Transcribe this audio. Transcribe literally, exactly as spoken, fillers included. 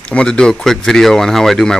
I want to do a quick video on how I do my